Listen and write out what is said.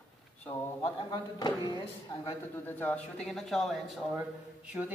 So what I'm going to do is, I'm going to do the shooting in a challenge or shooting.